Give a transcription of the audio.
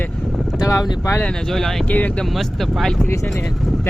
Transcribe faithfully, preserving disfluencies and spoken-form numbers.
તળાવની પાળે ને જોઈ લો, અહીંયા કેવી એકદમ મસ્ત પાલ કરી છે ને.